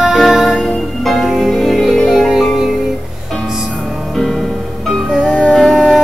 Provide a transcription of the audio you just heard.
Me somewhere.